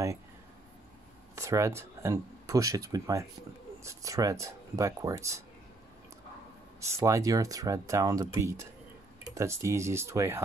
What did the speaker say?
Thread and push it with my thread backwards. Slide your thread down the bead. That's the easiest way.